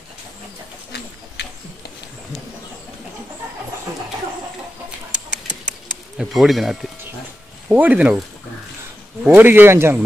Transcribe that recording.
ಪೋಡಿದಿನ ಅತ್ತಿ ಪೋಡಿದಿನವು ಪೋಡಿಗೆ ಅಂಚ.